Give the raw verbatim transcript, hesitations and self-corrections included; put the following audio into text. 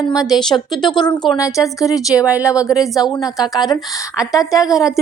मध्ये शक्यतो करून कोणाच्याच घरी जेवायला वगैरे जाऊ नका, कारण आता त्या घरातील.